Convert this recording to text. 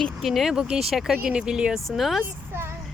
İlk günü, bugün şaka günü biliyorsunuz.